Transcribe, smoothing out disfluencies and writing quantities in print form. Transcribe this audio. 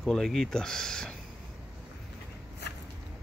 Coleguitas.